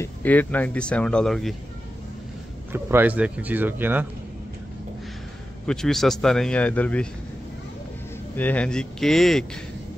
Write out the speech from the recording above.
$897 की प्राइस देखें चीज़ों की, है ना, कुछ भी सस्ता नहीं है इधर भी। ये हैं जी केक।